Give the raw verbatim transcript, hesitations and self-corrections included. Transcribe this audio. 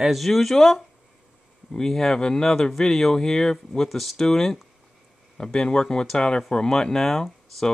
As usual, we have another video here with a student. I've been working with Tyler for a month now, so.